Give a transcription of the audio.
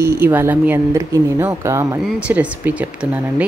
ఇవాళ మీ అందరికీ నేను ఒక మంచి రెసిపీ చెప్తున్నానండి.